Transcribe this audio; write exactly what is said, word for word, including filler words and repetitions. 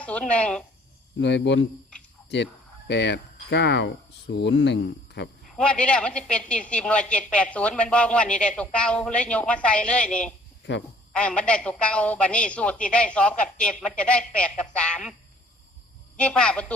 ศูนย์หนึ่ง หน่วยบนเจ็ดแปดเก้าศูนย์หนึ่งครับ งวดที่แล้วมันจะเป็นสี่สิบหน่วยเจ็ดแปดศูนย์มันบอกงวดนี้ได้ตัวเก้าเลยยกมาใส่เลยนี่ ครับ อ่ามันได้ตัวเก้าบัดนี้สูตรที่ได้สองกับเจ็ดมันจะได้แปดกับสามยี่ห้าประตู